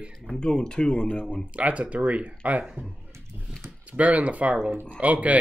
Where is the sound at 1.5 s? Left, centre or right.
Right.